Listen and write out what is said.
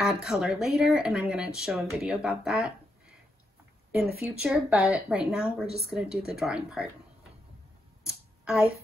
Add color later, and I'm gonna show a video about that in the future, but right now we're just gonna do the drawing part. I